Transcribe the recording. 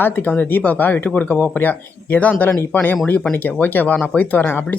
கார்த்திக் வந்து தீபாவுக்காக விட்டு கொடுக்க போறியா? எதா இருந்தாலும் நீ இப்போ முடிவு பண்ணிக்க, ஓகேவா, நான் போயிட்டு வரேன் அப்படின்னு.